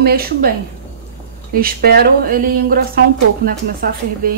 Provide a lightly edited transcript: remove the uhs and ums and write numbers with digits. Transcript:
Mexo bem. Espero ele engrossar um pouco, né? Começar a ferver.